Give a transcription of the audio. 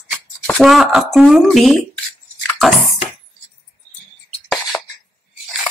وأقوم بقص.